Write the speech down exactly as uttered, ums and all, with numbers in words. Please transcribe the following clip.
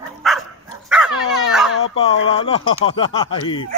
No, Paola, no, dai!